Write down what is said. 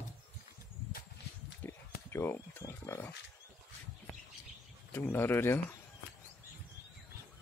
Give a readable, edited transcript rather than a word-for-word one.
Okay, jom kita masuk ke dalam. Itu menara dia.